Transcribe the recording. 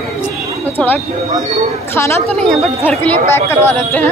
तो थोड़ा खाना तो नहीं है बट घर के लिए पैक करवा लेते हैं।